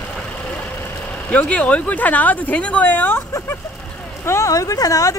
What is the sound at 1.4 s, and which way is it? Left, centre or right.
A woman's voice, centre.